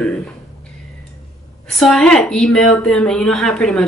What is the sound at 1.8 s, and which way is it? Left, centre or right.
A woman's voice, centre.